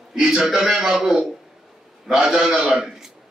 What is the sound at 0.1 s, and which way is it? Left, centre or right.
A man's voice, centre.